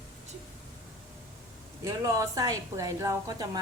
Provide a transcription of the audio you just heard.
เดี๋ยวรอไส้เปื่อยเราก็จะมา